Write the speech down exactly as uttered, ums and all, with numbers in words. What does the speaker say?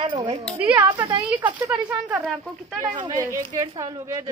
दीदी आप बताइए, ये कब से परेशान कर रहे हैं आपको, कितना टाइम हो गया? एक डेढ़ साल हो गया।